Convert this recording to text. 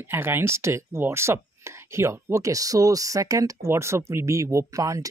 Against WhatsApp here. Okay, so second WhatsApp will be opened.